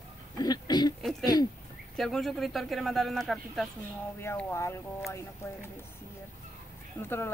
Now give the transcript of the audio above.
Si algún suscriptor quiere mandarle una cartita a su novia o algo, ahí nos pueden decir. Nosotros.